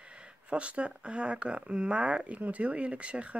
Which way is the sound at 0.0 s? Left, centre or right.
Centre.